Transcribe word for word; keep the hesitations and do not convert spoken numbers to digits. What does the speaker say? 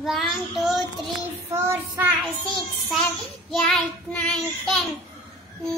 One, two, three, four, five, six, seven, eight, nine, ten.